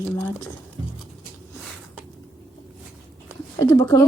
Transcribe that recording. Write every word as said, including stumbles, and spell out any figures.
Artık. Hadi bakalım.